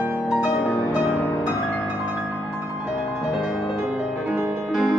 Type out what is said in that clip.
(no speech)